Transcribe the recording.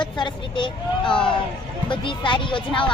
જ સરસ રીતે બધી સારી યોજનાઓ.